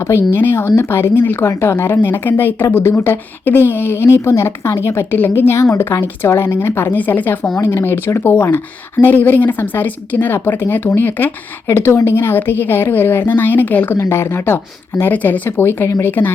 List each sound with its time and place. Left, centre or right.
0.3 s a woman's voice: left
11.7 s a woman's voice: left
13.9 s speech: left